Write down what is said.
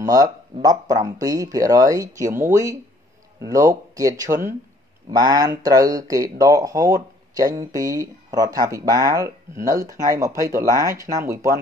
មក 17% ជាមួយលោកគៀតឈុនបានត្រូវគេដកហូតចេញពីរដ្ឋាភិបាលនៅថ្ងៃ20តុលាឆ្នាំ